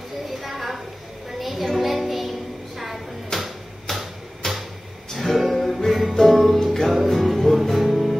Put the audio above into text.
ชื่อกีตาร์ครับ วันนี้จะมาเล่นเพลงชายคนหนึ่ง เธอไม่ต้องกังวล